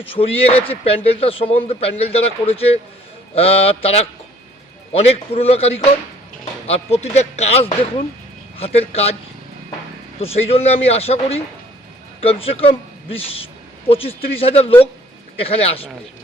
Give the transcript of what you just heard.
ছড়িয়ে গেছে প্যান্ডেলটার সম্বন্ধে। প্যান্ডেল যারা করেছে তারা অনেক পুরনো কারিগর, আর প্রতিটা কাজ দেখুন, হাতের কাজ। তো সেই জন্য আমি আশা করি কমসে কম 20, 25, 30 হাজার লোক এখানে আসবে।